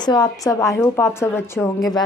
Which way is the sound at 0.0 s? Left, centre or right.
Centre.